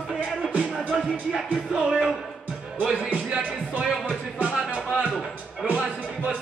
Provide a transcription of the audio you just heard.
Você era o Ti, mas hoje em dia aqui sou eu. Hoje em dia aqui sou eu, vou te falar, meu mano. Eu acho que você.